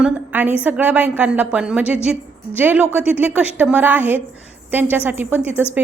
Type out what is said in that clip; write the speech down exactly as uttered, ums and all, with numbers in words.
म्हणून आणि सगळ्या बँकांना पण, म्हणजे जी जे लोक तिथले कस्टमर आहेत त्यांच्यासाठी पण तिथं स्पे.